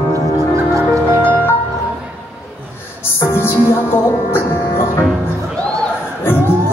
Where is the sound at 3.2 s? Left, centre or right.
Left.